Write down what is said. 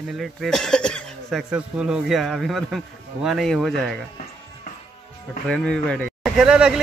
Finally trip successful हो गया। अभी मतलब हुआ नहीं, हो जाएगा। और ट्रेन में भी बैठ गए। खेले लगली।